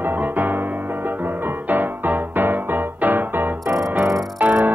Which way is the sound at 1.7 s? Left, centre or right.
Right.